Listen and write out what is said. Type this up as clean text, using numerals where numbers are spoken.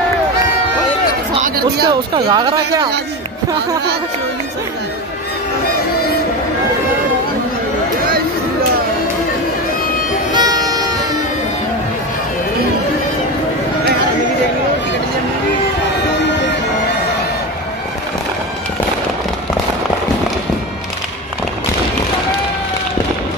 उसका घाघरा क्या?